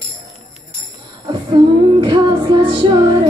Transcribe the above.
Our phone calls got shorter.